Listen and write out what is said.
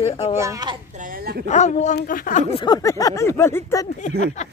Ah, buang ka. I'm sorry. Baliktad niya.